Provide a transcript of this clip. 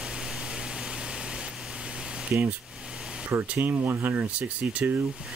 Games per team, 162.